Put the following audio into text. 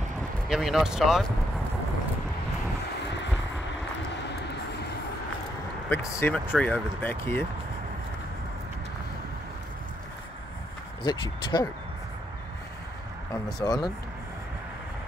You having a nice time? Big cemetery over the back here. There's actually two on this island.